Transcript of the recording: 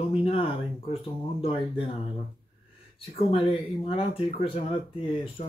Dominare in questo mondo è il denaro. Siccome i malati di queste malattie sono